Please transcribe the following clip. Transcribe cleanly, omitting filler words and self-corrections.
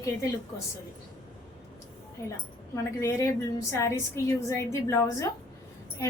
అయితే లుక్ వస్తుంది. ఇలా మనకి వేరే శారీస్కి యూజ్ అయింది బ్లౌజ్.